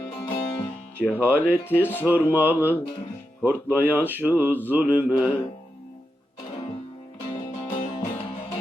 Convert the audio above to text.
Cehaleti sormalı hortlayan şu zulüme.